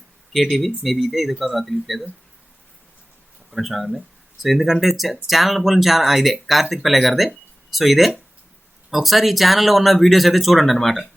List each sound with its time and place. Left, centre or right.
0.5 s speech: centre
3.5 s speech: centre